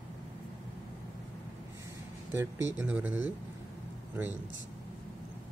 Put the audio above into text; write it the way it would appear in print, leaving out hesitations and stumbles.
30 എന്ന് പറയുന്നത് റേഞ്ച്.